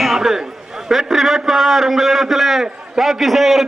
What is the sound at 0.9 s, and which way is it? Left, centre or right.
A man's voice, centre.